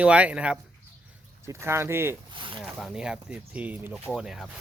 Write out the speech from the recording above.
ไว้นะครับ ชิดข้างที่ฝั่งนี้ครับที่มีโลโก้เนี่ยครับ